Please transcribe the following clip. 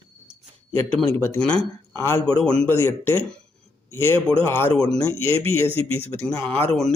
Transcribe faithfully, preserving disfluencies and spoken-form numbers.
எட்டு மணிக்கு பார்த்தீங்கன்னா ஆல் போர்டு ஒன்பது எட்டு, ஏ போர்டு ஆறு ஒன்று, AB AC PC பார்த்தீங்கன்னா ஆறு ஒன்று.